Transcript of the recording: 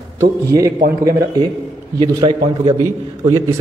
तो ये एक पॉइंट हो गया मेरा ए, ये दूसरा एक पॉइंट हो गया बी, और ये तीसरा।